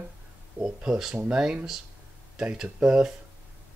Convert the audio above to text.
or personal names, date of birth,